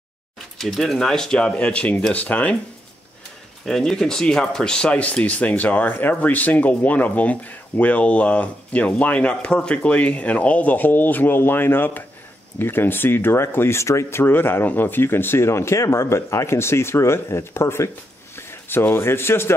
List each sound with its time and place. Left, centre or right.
0.6 s speech: centre
3.6 s speech: centre; by 19.5 s left